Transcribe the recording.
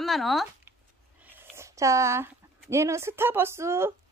3만원. 자, 얘는 스타버스.